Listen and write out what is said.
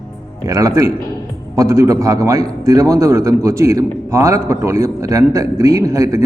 കേരളത്തിൽ പദ്ധതിയുടെ ഭാഗമായി തിരുവനന്തപുരത്തും കൊച്ചിയിലും ഭാരത് petroleum 2 green hydrogen